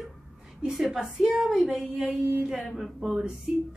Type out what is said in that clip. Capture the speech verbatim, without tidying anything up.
Y se paseaba y veía ahí, pobrecito.